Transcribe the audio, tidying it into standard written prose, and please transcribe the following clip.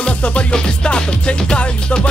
Mes dabar jau pristatom, tai ką jūs dabar.